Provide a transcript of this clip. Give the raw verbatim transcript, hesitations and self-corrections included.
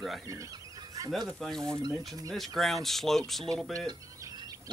Right here. Another thing I wanted to mention, this ground slopes a little bit.